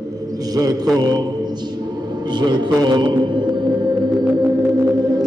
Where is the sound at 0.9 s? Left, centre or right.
Centre.